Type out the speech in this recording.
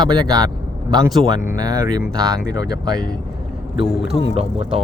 บรรยากาศบางส่วนนะริมทางที่เราจะไป ดูทุ่งดอกบัวต